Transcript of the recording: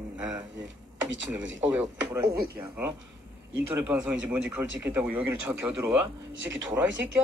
아, 예. 미친놈의 새끼야. 왜요? 도라이 새끼야. 어? 인터넷 방송인지 뭔지 그걸 찍겠다고 여기를 쳐 겨들어와? 이 새끼 도라이 새끼야.